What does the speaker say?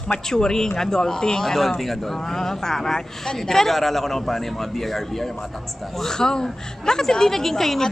Maturing, adulting. Adulting, adulting. Ah, taray. Eh, pinag-aaralan ko naman paano yung mga BIR, BIR, yung mga tax tax. Wow. Bakit hindi naging kayo ni